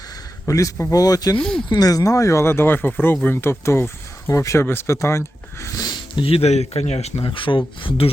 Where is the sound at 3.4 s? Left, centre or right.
Left.